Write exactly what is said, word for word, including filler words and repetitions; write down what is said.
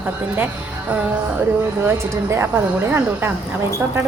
ത്തിന്റെ ഒരു ഇത് വെച്ചിട്ടുണ്ട്. അപ്പോൾ അതും കൂടി കണ്ടു കേട്ടോ. അപ്പോൾ അതിന് തൊട്ടടുത്ത്.